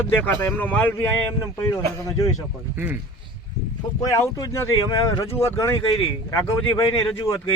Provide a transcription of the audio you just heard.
દેખાતા. એમનો માલ બી અહીંયા એમને પડ્યો છે, તમે જોઈ શકો છો. કોઈ આવતું જ નથી. અમે રજૂઆત ઘણી કરી, રાઘવજીભાઈની રજૂઆત કરી.